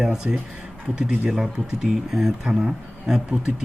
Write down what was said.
আছে প্রতিটি জেলা, প্রতিটি থানা, প্রতিটি।